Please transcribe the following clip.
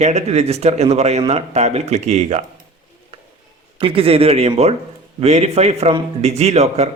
Cadet register എന്ന് പറയുന്ന ടാബിൽ ക്ലിക്ക് ചെയ്യുക. ക്ലിക്ക് ചെയ്ത് കഴിയുമ്പോൾ verify from DigiLocker